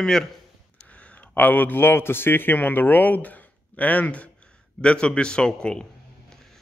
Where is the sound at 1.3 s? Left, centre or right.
Left; by 5.8 s centre.